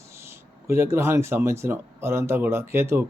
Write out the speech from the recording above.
కుజగ్రహానికి సంబంధించిన వారంతా కూడా కేతువు.